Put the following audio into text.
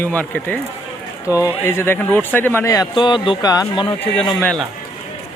New মার্কেটে। তো এই যে দেখেন রোড সাইডে মানে এত দোকান, মনে হচ্ছে যেন মেলা।